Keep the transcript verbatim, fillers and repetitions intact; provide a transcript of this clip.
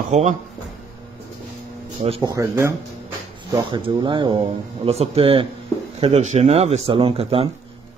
מאחורה. אבל יש פה חדר, לפתוח את זה אולי, או, או לעשות חדר שינה וסלון קטן.